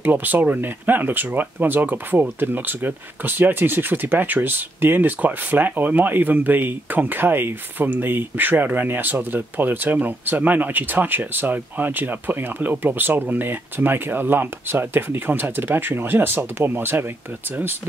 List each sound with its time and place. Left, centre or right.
0.0 s speech: right